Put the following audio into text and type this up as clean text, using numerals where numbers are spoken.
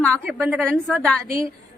మాకు ఇబ్బంది కదండి. సో.